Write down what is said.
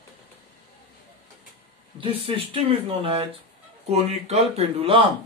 This system is known as conical pendulum.